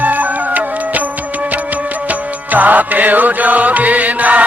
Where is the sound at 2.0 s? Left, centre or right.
Right.